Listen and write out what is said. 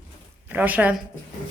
Proszę.